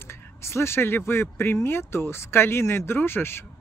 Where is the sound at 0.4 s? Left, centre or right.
Left.